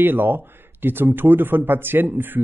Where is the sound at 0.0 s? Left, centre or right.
Right.